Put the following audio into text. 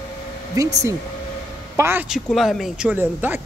25. Particularmente olhando daqui.